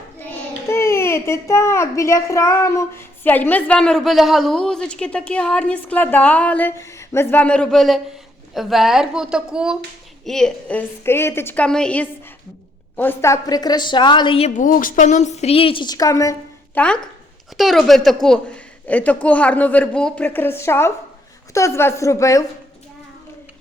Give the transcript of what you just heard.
Ти, так, біля храму. Свять. Ми з вами робили галузочки такі гарні, складали. Ми з вами робили вербу таку і з китичками, і ось так прикрашали її букшпаном, стрічечками. Так? Хто робив таку гарну вербу, прикрашав? Хто з вас робив?